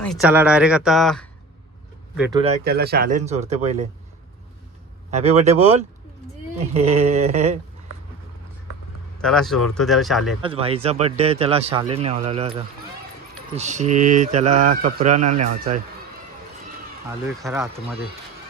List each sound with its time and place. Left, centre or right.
0.0 s speech: centre
2.4 s speech: right
5.1 s speech: centre
9.1 s speech: centre
10.4 s speech: centre
17.1 s speech: centre